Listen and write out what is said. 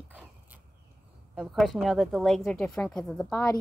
Of course, we know that the legs are different because of the body.